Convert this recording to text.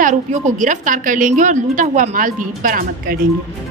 आरोपियों को गिरफ्तार कर लेंगे और लूटा हुआ माल भी बरामद कर लेंगे।